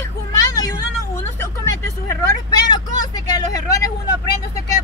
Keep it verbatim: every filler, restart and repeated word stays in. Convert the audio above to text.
Es humano y uno no, uno se comete sus errores, pero conste que de los errores uno aprende. ¿Usted qué?